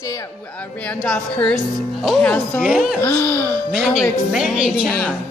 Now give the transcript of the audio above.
Stay at Randolph Hearst Castle? Yes. Many, many times.